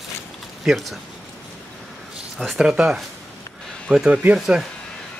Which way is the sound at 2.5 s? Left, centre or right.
Centre.